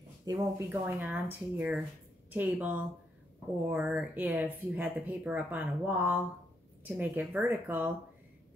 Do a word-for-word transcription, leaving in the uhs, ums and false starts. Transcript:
They won't be going onto your table, or if you had the paper up on a wall to make it vertical,